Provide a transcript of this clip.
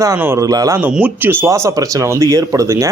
வயதானவர்களால் அந்த மூச்சு சுவாச பிரச்சனை வந்து ஏற்படுதுங்க.